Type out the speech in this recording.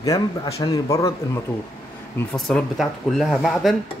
جنب عشان يبرد الموتور. المفصلات بتاعته كلها معدن.